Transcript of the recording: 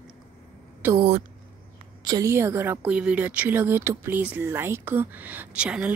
तो चलिए, अगर आपको ये वीडियो अच्छी लगे तो please like channel.